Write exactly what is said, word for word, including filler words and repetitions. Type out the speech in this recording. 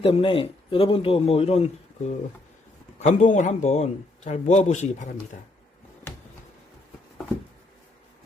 때문에 여러분도 뭐 이런 그 관봉을 한번 잘 모아 보시기 바랍니다.